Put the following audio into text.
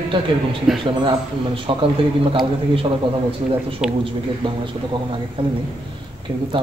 কিরকম ছিল আসলে? মানে সকাল থেকে কিংবা কালকে থেকেই সবাই কথা বলছিল যে এত সবুজ উইকেট বাংলাদেশ তো কখনো আগে খেলেনি, কিন্তু।